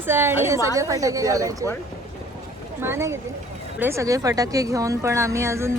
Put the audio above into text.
आणि हे सगळे फटाके घालायचे. मान घेते. एवढे सगळे फटाके घेऊन पण आम्ही अजून.